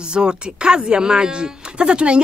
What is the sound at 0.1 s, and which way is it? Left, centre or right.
Speech, right.